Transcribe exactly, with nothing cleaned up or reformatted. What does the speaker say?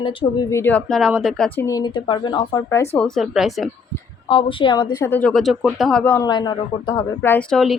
ছবি, ভিডিও আপনারা আমাদের কাছে নিয়ে নিতে পারবেন offer price, wholesale প্রাইসে। অবশ্যই আমাদের সাথে যোগাযোগ করতে হবে, অনলাইন অর্ডার করতে হবে। প্রাইসটাও।